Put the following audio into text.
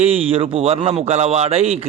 ఎరుపు వర్ణము కలవాడై.